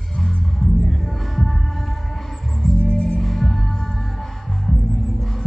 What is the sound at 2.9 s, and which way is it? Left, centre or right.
Music, left.